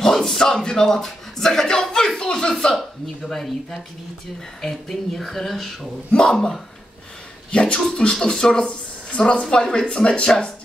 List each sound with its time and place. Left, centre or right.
0.0 s speech: centre